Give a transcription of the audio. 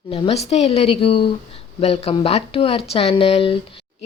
ನಮಸ್ತೆ ಎಲ್ಲರಿಗೂ, welcome back to our channel.